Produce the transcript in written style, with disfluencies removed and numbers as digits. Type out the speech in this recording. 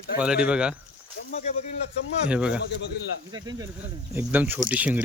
Quality बघा. हे बघा, एकदम छोटी शिंगडी.